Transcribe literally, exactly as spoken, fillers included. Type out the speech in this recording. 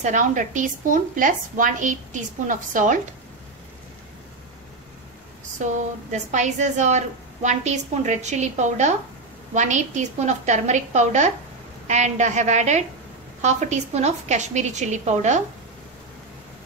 Around a teaspoon plus one eighth teaspoon of salt. So the spices are one teaspoon red chili powder, one eighth teaspoon of turmeric powder, and I have added half a teaspoon of Kashmiri chili powder.